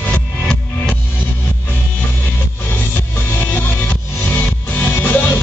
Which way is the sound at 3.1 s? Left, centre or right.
Left.